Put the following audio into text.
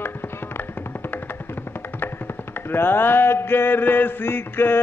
రాగరసిక.